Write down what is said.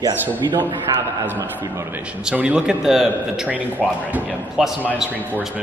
Yeah, so we don't have as much food motivation. So when you look at the training quadrant, you have plus and minus reinforcement.